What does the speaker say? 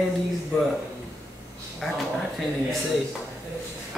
But I can't even say.